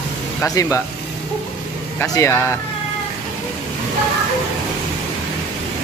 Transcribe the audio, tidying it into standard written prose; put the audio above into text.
Kasih, Mbak. Kasih ya.